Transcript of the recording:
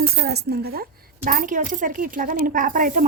వేస్తున్నాం కదా, దానికి వచ్చేసరికి ఇట్లాగా నేను పేపర్ అయితే.